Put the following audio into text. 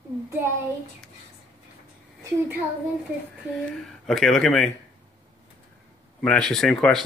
Day 2015. Okay, look at me. I'm going to ask you the same question.